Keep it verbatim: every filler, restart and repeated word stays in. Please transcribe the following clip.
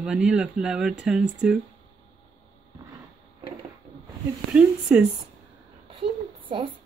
Vanilla flower turns to a princess. Princess.